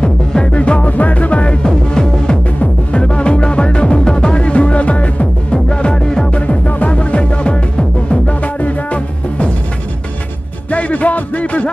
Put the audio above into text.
Davey Farms, where's the bass? Move that body, move that body to the bass. Move that body down, gonna get your back, gonna take your brain. Move that body down. Davey Farms, deep as